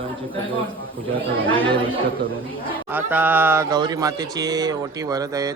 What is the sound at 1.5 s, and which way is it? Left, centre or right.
Speech, right.